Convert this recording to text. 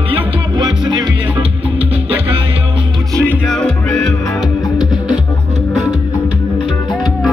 Yɛkɔ aboakye ne wiɛ. Yɛka yɛ wo tiri nya wo brɛ o.